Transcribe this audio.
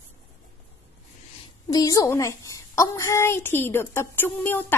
Ví dụ này, ông Hai thì được tập trung miêu tả.